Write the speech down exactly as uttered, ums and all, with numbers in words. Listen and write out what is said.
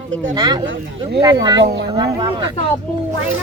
นะอึบกันมา กระสอบปูไว้นะ